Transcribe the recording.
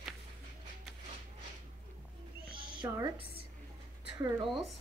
Sharks, turtles.